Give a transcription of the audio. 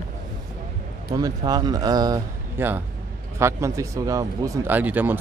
Momentan, ja, fragt man sich sogar, wo sind all die Demonstranten?